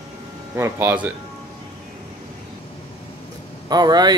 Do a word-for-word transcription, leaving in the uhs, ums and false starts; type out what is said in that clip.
I'm gonna pause it. All right.